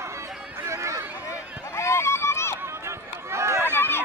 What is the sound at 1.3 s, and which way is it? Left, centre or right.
Run, left.